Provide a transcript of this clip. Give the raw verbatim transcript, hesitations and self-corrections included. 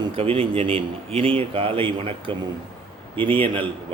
கவிநெஞ்சனின் இனிய காலை வணக்கமும் இனிய நல்.